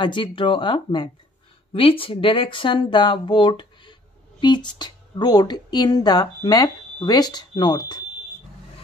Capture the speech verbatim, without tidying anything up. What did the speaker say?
Ajit draw a map. Which direction the boat pitched road in the map? West north.